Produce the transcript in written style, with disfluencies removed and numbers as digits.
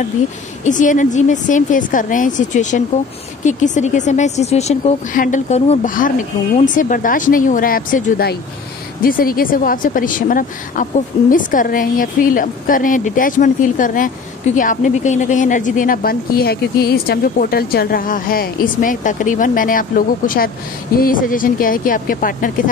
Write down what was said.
भी इसी एनर्जी में सेम फेस कर रहे हैं इस सिचुएशन को कि किस तरीके से मैं इस सिचुएशन को हैंडल करूं और बाहर निकलूं। उनसे बर्दाश्त नहीं हो रहा है आपसे जुदाई, जिस तरीके से वो आपसे परेशान, मतलब आपको मिस कर रहे हैं या फील कर रहे हैं, डिटैचमेंट फील कर रहे हैं, क्योंकि आपने भी कहीं ना कहीं एनर्जी देना बंद की है। क्योंकि इस टाइम जो पोर्टल चल रहा है इसमें तकरीबन मैंने आप लोगों को शायद यही सजेशन किया है कि आपके पार्टनर के साथ।